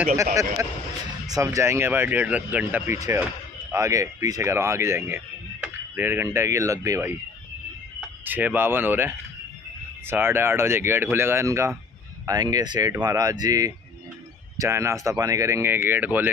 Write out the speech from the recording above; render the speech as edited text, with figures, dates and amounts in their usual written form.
गलत आ गया। सब जाएंगे भाई 1.5 घंटा पीछे, अब आगे पीछे कह रहा हूँ आगे जाएंगे। 1.5 घंटे की लग गई भाई। 6:52 हो रहे हैं, 8:30 बजे गेट खुलेगा इनका। आएंगे सेठ महाराज जी, चाय नाश्ता पानी करेंगे, गेट खोलेंगे।